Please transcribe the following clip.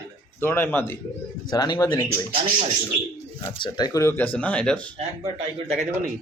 দোনোটাই মাদি। আচ্ছা, রানিং মাদি নাকি ভাই? রানিং মাদি দুটো। আচ্ছা, টাই করে ওকে আছে না এটার? একবার ট্রাই করে দেখাই দেবো নাকি?